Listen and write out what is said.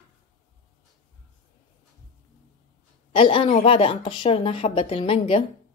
الآن وبعد أن قشرنا حبة المانجا.